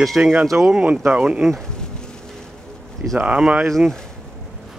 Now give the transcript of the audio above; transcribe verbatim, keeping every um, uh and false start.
Wir stehen ganz oben und da unten diese Ameisen.